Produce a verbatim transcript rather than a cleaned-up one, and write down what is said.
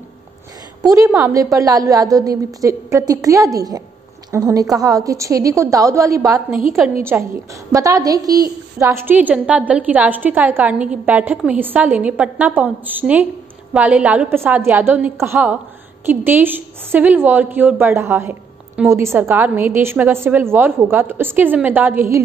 पूरे मामले पर लालू यादव ने भी प्रतिक्रिया दी है। उन्होंने कहा कि छेदी को दाऊद वाली बात नहीं करनी चाहिए। बता दें कि राष्ट्रीय जनता दल की राष्ट्रीय कार्यकारिणी की बैठक में हिस्सा लेने पटना पहुंचने वाले लालू प्रसाद यादव ने कहा कि देश सिविल वॉर की ओर बढ़ रहा है। मोदी सरकार में देश में अगर सिविल वॉर होगा तो उसके जिम्मेदार यही।